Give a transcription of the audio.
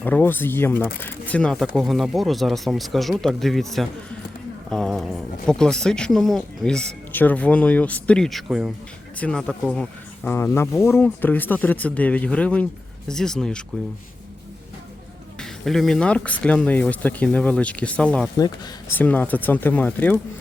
Роз'ємна. Ціна такого набору, зараз вам скажу, так, дивіться, по класичному із червоною стрічкою. Ціна такого набору 339 гривень зі знижкою. Люмінарк скляний, ось такий невеличкий салатник, 17 см.